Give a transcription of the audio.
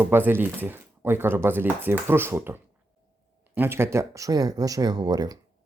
В базиліці. Ой, кажу базиліці, в прошуто. Ну, чекайте, за що я говорив?